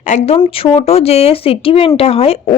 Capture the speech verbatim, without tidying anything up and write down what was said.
একদম ছোট যে সিটি পেনটা হয়।